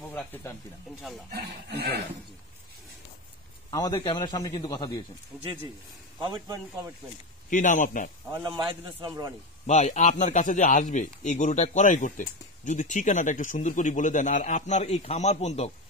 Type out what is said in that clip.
রাখতে চান কিনা? ইনশাল্লাহ। ইনশাল্লাহ। আমাদের ক্যামেরার সামনে কিন্তু কথা দিয়েছেন। জি জি, কমিটমেন্ট কমিটমেন্ট। কি নাম আপনার? আমার নাম মাহিদুল ইসলাম রনি। ভাই, আপনার কাছে যে আসবে এই গরুটা ক্রয় করতে, যদি ঠিকানাটা একটু সুন্দর করে বলে দেন, আর আপনার এই খামার পর্যন্ত।